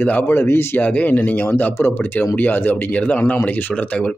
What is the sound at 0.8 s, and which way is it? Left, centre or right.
Speech, left.